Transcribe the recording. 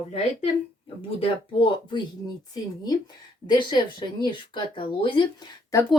Замовляйте, буде по вигідній ціні, дешевше, ніж в каталозі. Також